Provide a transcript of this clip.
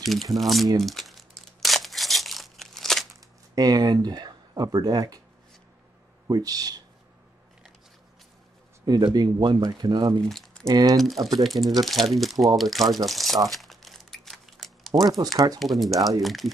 Between Konami and Upper Deck, which ended up being won by Konami, and Upper Deck ended up having to pull all their cards out of stock. I wonder if those cards hold any value. Do you